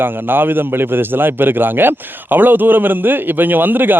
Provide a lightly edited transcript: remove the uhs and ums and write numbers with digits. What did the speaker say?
நாவிதன்வெளி பிரதேசத்தெல்லாம் இப்போ இருக்கிறாங்க. அவ்வளோ தூரம் இருந்து இப்போ இங்கே வந்திருக்காங்க.